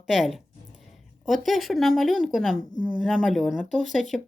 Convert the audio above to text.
Тель. Оте, що на малюнку нам намальовано, то все.